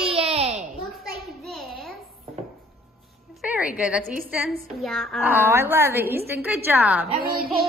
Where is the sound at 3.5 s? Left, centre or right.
Centre.